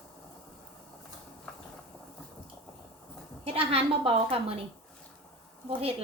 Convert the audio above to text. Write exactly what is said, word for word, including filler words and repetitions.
เฮ็ดอาหารเบาๆค่ะมื้อนี้ บ่เฮ็ด